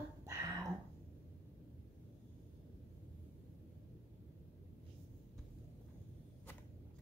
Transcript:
Bow.